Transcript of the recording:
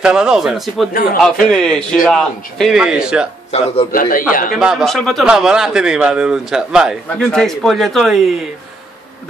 La dove? Se non si può dire. Ah, finiscila, finisci. Saluto al La tagliamo. Perché mi sono Salvatore. Ma un attimo la denuncia, vai. Io in spogliatoi.